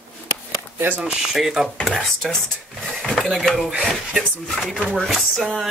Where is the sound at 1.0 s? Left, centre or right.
Centre.